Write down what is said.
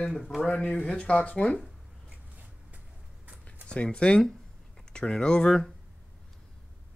And the brand new Hitchcox one. Same thing, turn it over.